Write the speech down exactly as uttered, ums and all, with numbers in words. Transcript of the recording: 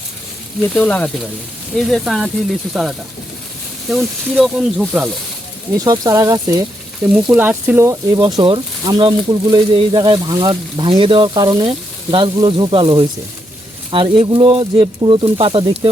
ইয়েতেও লাগাতে পারি। এই যে চায়না থ্রি লিচু চারাটা দেখুন কীরকম ঝোপড়ালো। এইসব চারা গাছে মুকুল আসছিল এবছর, আমরা মুকুলগুলো এই যে এই জায়গায় ভাঙা ভাঙিয়ে দেওয়ার কারণে গাছগুলো ঝোপড়ালো হয়েছে। আর এগুলো যে পুরাতন পাতা দেখতে।